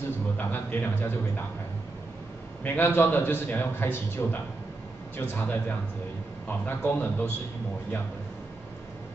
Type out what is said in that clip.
图的档案，点两下就可以打开。免安装的就是你要用开启旧档，就差在这样子而已。好，那功能都是一模一样的。